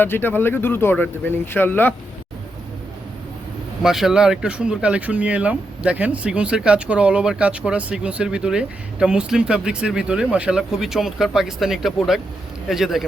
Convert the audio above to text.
যেটা ভালো লাগে দ্রুত অর্ডার দেবেন ইনশাআল্লাহ। মাশাআল্লাহ, আরেকটা সুন্দর কালেকশন নিয়ে এলাম। দেখেন সিকোয়েন্সের কাজ করা, অল ওভার কাজ করা সিকোয়েন্সের ভিতরে, এটা মুসলিম ফ্যাব্রিক্সের ভিতরে। মাশাআল্লাহ, খুবই চমৎকার পাকিস্তানি একটা প্রোডাক্ট। এই যে দেখেন।